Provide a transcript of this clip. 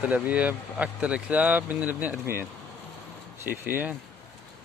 تل أبيب أكثر كلاب من البني ادمين، شايفين؟